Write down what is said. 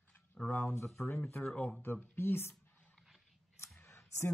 around the perimeter of the piece. Since